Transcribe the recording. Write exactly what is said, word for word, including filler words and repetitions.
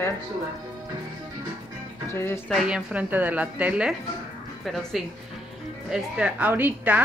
J J está ahí enfrente de la tele, pero sí. Este, ahorita.